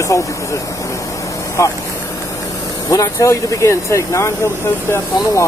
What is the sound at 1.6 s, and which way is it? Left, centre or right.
Speech, left.